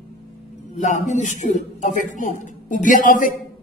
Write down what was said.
La minuscule avec manque, ou bien avec.